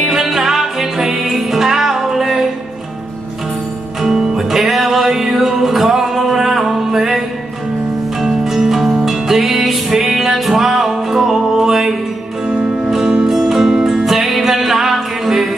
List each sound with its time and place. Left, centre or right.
0.0 s music: centre
4.0 s music: centre
12.4 s music: right
12.9 s music: centre